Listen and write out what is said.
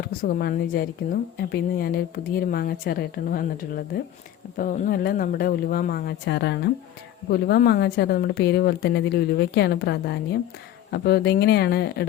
സുഖമാണെന്ന് വിചാരിക്കുന്നു. അപ്പോൾ ഇന്ന് ഞാനൊരു പുതിയൊരു മാങ്ങാച്ചാറായിട്ടാണ് വന്നിട്ടുള്ളത്. അപ്പോൾ ഒന്നുമല്ല, നമ്മുടെ ഉലുവ മാങ്ങാച്ചാറാണ്. അപ്പോൾ ഉലുവ മാങ്ങാച്ചാറ് നമ്മുടെ പേര് പോലെ തന്നെ ഇതിൽ ഉലുവയ്ക്കാണ് പ്രാധാന്യം. അപ്പോൾ ഇതെങ്ങനെയാണ്